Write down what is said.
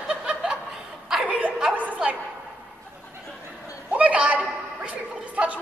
I mean, I was just like, oh my God, Rick Springfield just touched